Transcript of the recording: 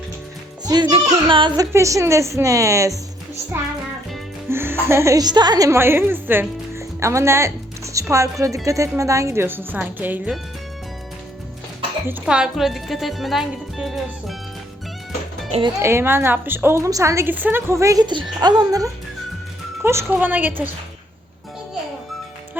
Siz bir kurnazlık peşindesiniz. Üç tane aldım. Üç tane mi, emin misin? Ama ne, hiç parkura dikkat etmeden gidiyorsun sanki Eylül. Hiç parkura dikkat etmeden gidip geliyorsun. Evet, Eymen ne yapmış? Oğlum sen de gitsene, kovaya getir. Al onları. Koş kovana getir. Gidelim.